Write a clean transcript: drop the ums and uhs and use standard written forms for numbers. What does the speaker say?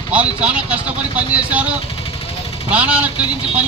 వాళ్ళు చాలా కష్టపడి పనిచేశారు, ప్రాణాలకు తెగించి.